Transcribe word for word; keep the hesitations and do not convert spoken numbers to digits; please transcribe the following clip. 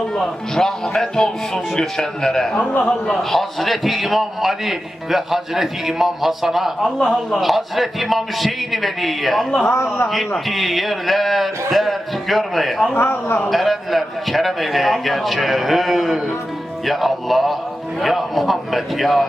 Rahmet olsun göçenlere. Allah Allah. Hazreti İmam Ali ve Hazreti İmam Hasan'a, Allah Allah. Hazreti İmam Hüseyin Veli'ye, Allah Allah. Gittiği yerler dert görmeye, Allah Allah. Erenler kerem eyleye gerçeğe. Ya Allah, ya Muhammed, ya.